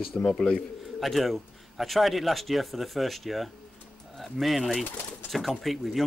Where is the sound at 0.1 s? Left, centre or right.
Centre.